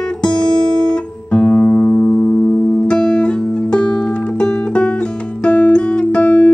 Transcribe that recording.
(no speech)